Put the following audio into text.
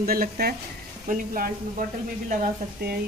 सुंदर लगता है। मनी प्लांट में बॉटल में भी लगा सकते हैं।